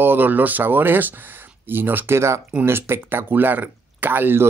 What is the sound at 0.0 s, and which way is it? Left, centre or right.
Speech, right.